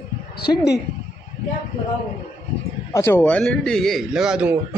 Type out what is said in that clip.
सीढ़ी। अच्छा, वो एलईडी ये लगा दूंगा।